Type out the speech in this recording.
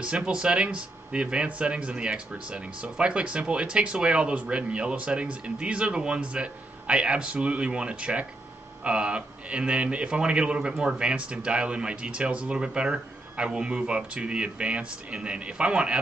The simple settings, the advanced settings, and the expert settings. So if I click simple, it takes away all those red and yellow settings, and these are the ones that I absolutely want to check. And then if I want to get a little bit more advanced and dial in my details a little bit better, I will move up to the advanced. And then if I want